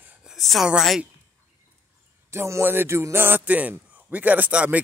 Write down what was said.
It's all right. Don't want to do nothing. We got to start making.